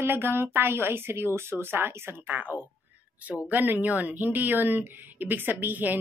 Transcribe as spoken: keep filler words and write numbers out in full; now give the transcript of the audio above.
Talagang tayo ay seryoso sa isang tao. So, ganun yun. Hindi yun ibig sabihin.